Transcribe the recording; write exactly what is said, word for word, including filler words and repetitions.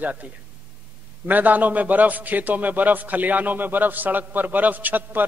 जाती है। मैदानों में बर्फ, खेतों में बर्फ, खलियानों में बर्फ, सड़क पर बर्फ, छत पर।